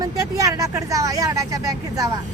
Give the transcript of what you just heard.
म्हणतात यार्डाकडे जावा, यार्डाच्या बँकेत जावा.